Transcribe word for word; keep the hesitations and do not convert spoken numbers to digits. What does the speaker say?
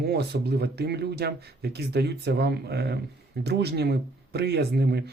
Особливо тим людям, які здаються вам е, дружніми, приязними.